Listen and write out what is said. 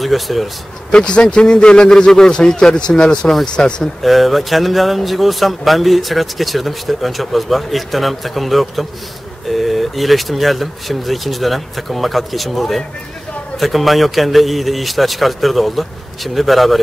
Gösteriyoruz. Peki sen kendini değerlendirecek olursan ilk yarı için neler söylemek istersin? Ben kendim değerlendirecek olursam ben bir sakatlık geçirdim işte ön çapraz bağ. İlk dönem takımda yoktum. İyileştim geldim. Şimdi de ikinci dönem takımıma katkı için buradayım. Takım ben yokken de iyi de iyi işler çıkarttıkları da oldu. Şimdi beraber.